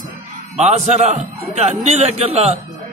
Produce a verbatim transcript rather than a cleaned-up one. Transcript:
బాసర, ఇంకా అన్ని దగ్గరలో.